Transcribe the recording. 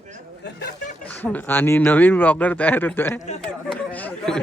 आणि नवीन ब्लॉगर तयार होतोय.